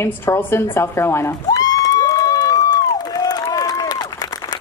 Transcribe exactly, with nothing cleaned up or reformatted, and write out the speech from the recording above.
Charleston, South Carolina.